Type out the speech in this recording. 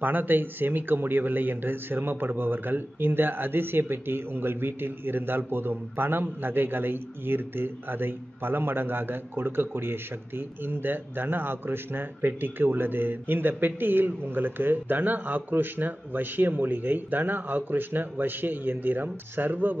பணத்தை சேமிக்க முடியவில்லை என்று சிரமப்படுபவர்கள் இந்த அதிசய பெட்டி உங்கள் வீட்டில் இருந்தால் போதும். பணம் நகைகளை ஈர்த்து அதை பல மடங்காக கொடுக்கக்கூடிய சக்தி இந்த தன ஆக்ருஷ்ண பெட்டிக்கு உள்ளது. இந்த பெட்டியில் உங்களுக்கு தன ஆக்ருஷ்ண வசிய மூலிகை, தன ஆக்ருஷ்ண வசிய இயந்திரம், சர்வ